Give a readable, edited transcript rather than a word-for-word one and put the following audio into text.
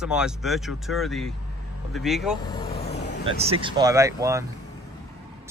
Customized virtual tour of the vehicle at 6581.